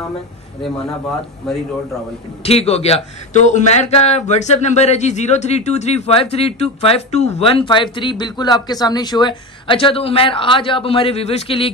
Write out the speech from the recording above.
नाम है, रहमानाबाद, मरी रोड, रावलपिंडी। ठीक हो गया। तो उमैर का व्हाट्सएप नंबर है जी 032353252 153, बिल्कुल आपके सामने शो है। अच्छा, तो उमैर आज आप हमारे व्यूअर्स के लिए